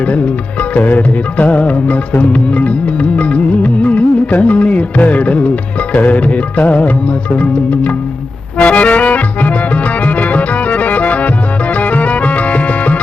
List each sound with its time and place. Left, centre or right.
0.6 s music: left